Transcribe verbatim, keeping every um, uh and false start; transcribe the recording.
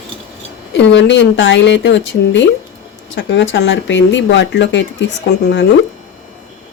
ఇదిగోండి, ఇంత ఆయిల్ అయితే వచ్చింది. చక్కగా చల్లారిపోయింది. బాటిల్లోకి అయితే తీసుకుంటున్నాను.